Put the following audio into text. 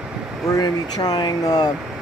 We're going to be trying the